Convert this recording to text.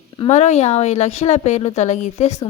మరో 50 లక్షల పేర్లు తొలగిస్తే.